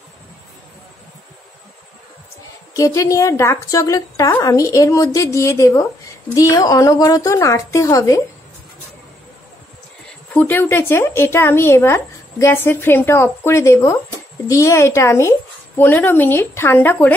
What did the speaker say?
কেটে নিয়ে ডার্ক চকলেটটা আমি এর মধ্যে দিয়ে দেব। দিয়ে অনবরত নাড়তে হবে। ফুটে উঠেছে, এটা আমি এবার গ্যাসের ফ্লেমটা অফ করে দেব। দিয়ে এটা আমি 15 মিনিট ঠান্ডা করে।